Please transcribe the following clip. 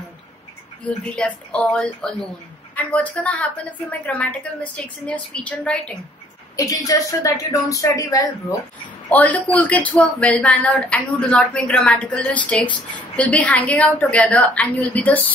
You'll be left all alone. And what's gonna happen if you make grammatical mistakes in your speech and writing? It'll just show that you don't study well, bro. All the cool kids who are well-mannered and who do not make grammatical mistakes will be hanging out together and you'll be the